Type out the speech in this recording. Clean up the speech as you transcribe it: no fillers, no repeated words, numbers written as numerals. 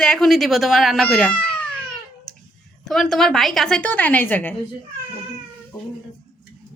এখনই দিব তোমার রান্না কইরা। তোমার তোমার ভাই কাছে তো দেয় না এই জায়গায়।